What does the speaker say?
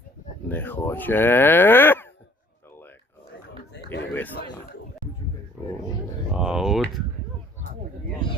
Не хоче. Далеко. І високо. Аут.